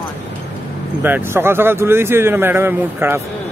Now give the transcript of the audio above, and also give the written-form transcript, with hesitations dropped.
Bat সকাল সকাল তুলে দিয়েছি, ওই জন্য ম্যাডামের মুড খারাপ।